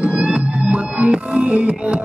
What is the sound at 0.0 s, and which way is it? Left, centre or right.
Music, right.